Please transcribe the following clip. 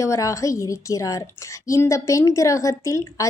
இருக்கிறார். இந்த பெண் கிரகத்தில்.